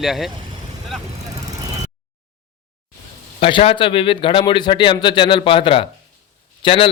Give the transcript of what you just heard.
आहे. अशाच विविध घडामोडीसाठी आमचं चॅनल पाहत राहा. चॅनल.